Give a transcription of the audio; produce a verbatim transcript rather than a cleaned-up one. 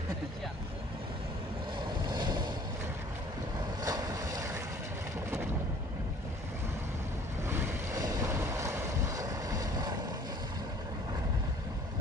等一下。